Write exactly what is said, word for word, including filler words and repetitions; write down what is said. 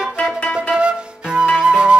(no speech)